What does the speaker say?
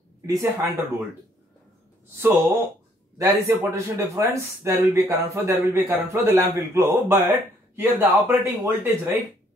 It is a 100 volt. So there is a potential difference, there will be a current flow, there will be a current flow, the lamp will glow. But here the operating voltage, right?